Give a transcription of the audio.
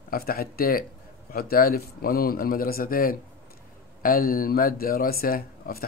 أفتح التاء وأحط ألف ونون، المدرستان. المدرسة، أفتح.